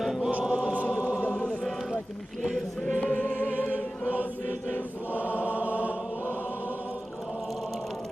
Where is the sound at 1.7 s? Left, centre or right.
Centre.